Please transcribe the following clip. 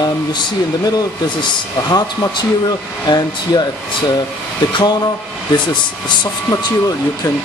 You see in the middle, this is a hard material, and here at the corner, this is a soft material. You can